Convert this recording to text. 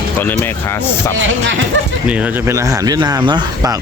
ตอนนี้แม่ค้าสับ นี่เขาจะเป็นอาหารเวียดนามเนาะปาก